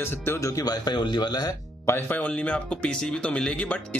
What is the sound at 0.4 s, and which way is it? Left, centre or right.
Speech, left.